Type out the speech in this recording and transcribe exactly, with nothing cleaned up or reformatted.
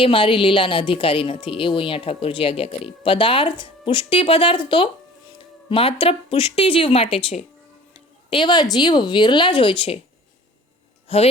મારી લીલાના અધિકારી નથી, એવું અહીંયા ઠાકોરજી આજ્ઞા કરી. પદાર્થ, પુષ્ટિ પદાર્થ તો માત્ર પુષ્ટિ જીવ માટે છે, તેવા જીવ વિરલા જ હોય છે. હવે.